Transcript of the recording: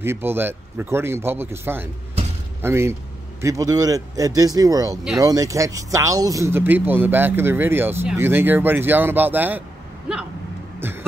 People that recording in public is fine. I mean, people do it at Disney World, you know, and they catch thousands of people in the back of their videos. Yeah. Do you think everybody's yelling about that? No.